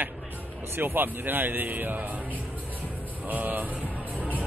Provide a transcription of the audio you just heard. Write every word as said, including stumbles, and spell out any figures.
Một siêu phẩm như thế này thì uh, uh,